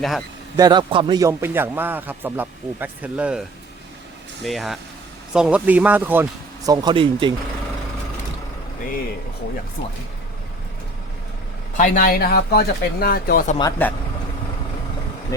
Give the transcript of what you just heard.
นะฮะได้รับความนิยมเป็นอย่างมากครับสำหรับอูแม็กซ์เทเลอร์ นี่ฮะ ทรงรถดีมากทุกคนทรงเขาดีจริงๆ นี่โอ้โหอย่างสวย ภายในนะครับก็จะเป็นหน้าจอ smart dash.